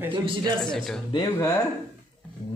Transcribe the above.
Capacitor. Deoghar.